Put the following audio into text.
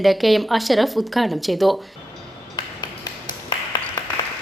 K M. Ashraf ഉദ്ഘാടനം ചെയ്തു.